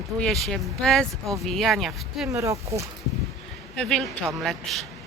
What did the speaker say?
Prezentuje się bez owijania w tym roku wilczomlecz.